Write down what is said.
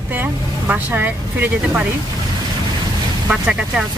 বাসায় ফিরে যেতে পারি। বাচ্চা কাচ্চা আছে।